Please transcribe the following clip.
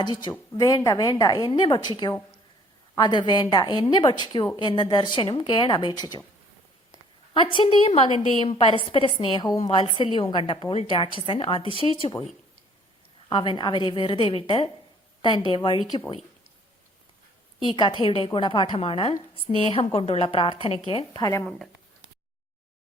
യാചിച്ചു, വേണ്ട വേണ്ട, എന്നെ ഭക്ഷിക്കൂ. അത് വേണ്ട, എന്നെ ഭക്ഷിക്കൂ എന്ന് ദർശനും കേണപേക്ഷിച്ചു. അച്ഛന്റെയും മകന്റെയും പരസ്പര സ്നേഹവും വാത്സല്യവും കണ്ടപ്പോൾ രാക്ഷസൻ അതിശയിച്ചുപോയി. അവൻ അവരെ വെറുതെ വിട്ട് തന്റെ വഴിക്ക് പോയി. ഈ കഥയുടെ ഗുണപാഠമാണ്: സ്നേഹം കൊണ്ടുള്ള പ്രാർത്ഥനയ്ക്ക് ഫലമുണ്ട്.